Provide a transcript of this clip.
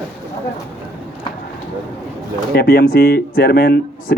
APMC chairman Shri.